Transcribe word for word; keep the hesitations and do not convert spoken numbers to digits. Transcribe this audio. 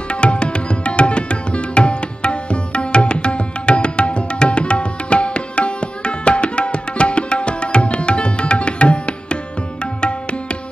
(no speech)